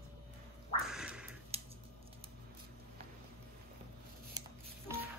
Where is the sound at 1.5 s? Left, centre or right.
Centre.